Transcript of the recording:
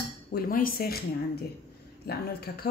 والمي ساخنة عندي لأنه الكاكاو.